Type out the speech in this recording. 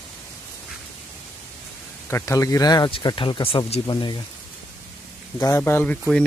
कटहल गिरा है, आज कटहल का सब्जी बनेगा। गाय बैल भी कोई नहीं।